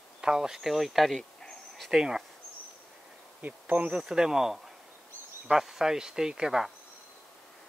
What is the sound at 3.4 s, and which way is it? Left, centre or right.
Bee, right.